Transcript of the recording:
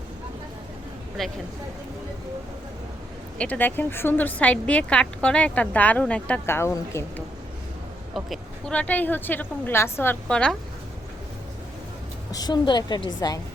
দেখেন, এটা দেখেন, সুন্দর সাইড দিয়ে কাট করা একটা দারুণ একটা গাউন কিন্তু। ওকে, পুরাটাই হচ্ছে এরকম গ্লাস ওয়ার্ক করা, সুন্দর একটা ডিজাইন।